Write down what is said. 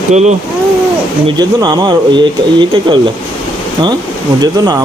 चलो मुझे तो ना मारो, ये क्या कर रहा? हाँ मुझे तो ना।